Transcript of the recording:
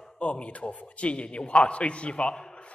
阿弥陀佛，接引你往生西方。